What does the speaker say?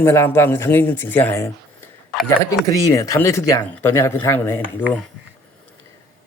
มาลามปามทั้งนี้เป็นสิ่งเสียหาย อยากให้เป็นคดีเนี่ยทำได้ทุกอย่างตอนนี้ครับเป็นทางแบบไหนดู